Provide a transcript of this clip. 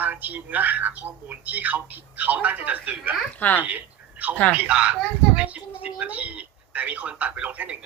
างทีเนื้อหาข้อมูลที่เขาคิดเขาตั้งใจจะสื่ออะ ค่ะ เขา ค่ะ พี่อ่านในคลิป10 นาที แต่มีคนตัดไปลงแค่1